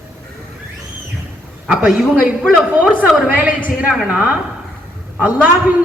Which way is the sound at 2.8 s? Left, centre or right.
Right.